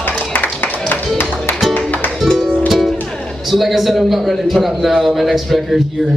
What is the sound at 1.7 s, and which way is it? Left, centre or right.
Music, left.